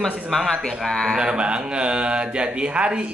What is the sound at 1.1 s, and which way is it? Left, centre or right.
A man's voice, right.